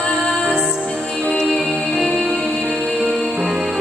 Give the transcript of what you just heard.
Believe.